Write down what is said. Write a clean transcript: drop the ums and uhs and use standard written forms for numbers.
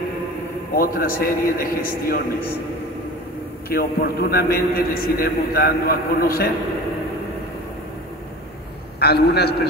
Otra serie de gestiones que oportunamente les iremos dando a conocer. Algunas personas.